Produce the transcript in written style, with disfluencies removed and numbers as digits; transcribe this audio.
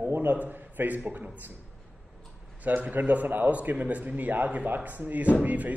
Monat Facebook nutzen. Das heißt, wir können davon ausgehen, wenn es linear gewachsen ist, wie